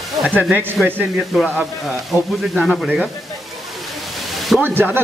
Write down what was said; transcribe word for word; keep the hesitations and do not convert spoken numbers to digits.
अच्छा, next question, ये थोड़ा अब ऑपोजिट जाना पड़ेगा। कौन ज्यादा?